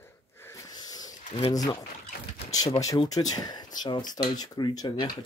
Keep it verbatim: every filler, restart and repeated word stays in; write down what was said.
Więc no, trzeba się uczyć, trzeba odstawić króliczenie.